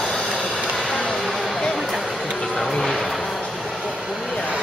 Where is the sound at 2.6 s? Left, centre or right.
Centre.